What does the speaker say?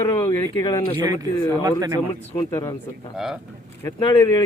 ಹೇಳಿಕೆಗಳನ್ನ ಸಮರ್ಥಿಸ್ಕೊಂತಾರ ಅನ್ಸುತ್ತಾ? ಯತ್ನಾಳ್.